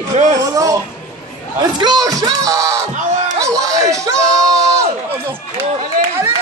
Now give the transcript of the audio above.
Oh non! Let's go, Charles! Ah ouais, Charles! Oh non!